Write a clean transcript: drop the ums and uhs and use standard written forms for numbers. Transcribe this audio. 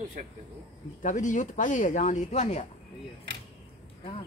Tapi di YouTube aja ya, jangan di ituan ya. Iya. Jangan.